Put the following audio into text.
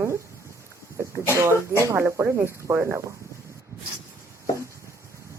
একটু জল দিয়ে ভালো করে মিক্সড করে নেব।